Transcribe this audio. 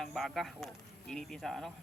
Ng baga o initin sa ano.